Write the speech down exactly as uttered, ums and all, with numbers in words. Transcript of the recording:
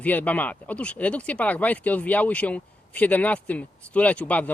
Z yerba mate. Otóż redukcje paragwajskie rozwijały się w siedemnastym stuleciu bardzo.